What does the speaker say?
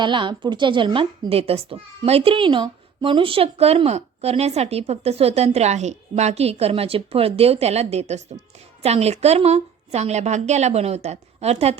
त्याला पुढच्या जन्मात देत असतो. मैत्रिणीनो, मनुष्य कर्म करण्यासाठी फक्त स्वतंत्र आहे, बाकी कर्माचे फळ देव त्याला देत असतो. चांगले कर्म चांगल्या भाग्याला बनवतात. अर्थात.